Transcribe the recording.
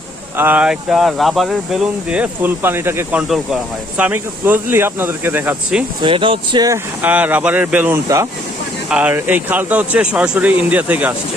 একটা রাবারের বেলুন দিয়ে ফুল পানিটাকে কন্ট্রোল করা হয়। তো আমি একটু ক্লোজলি আপনাদেরকে দেখাচ্ছি। তো এটা হচ্ছে রাবারের বেলুনটা, আর এই খালটা হচ্ছে সরাসরি ইন্ডিয়া থেকে আসছে।